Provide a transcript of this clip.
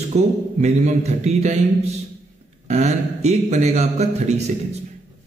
इसको minimum 30 times and एक बनेगा आपका 30 सेकेंड्स में।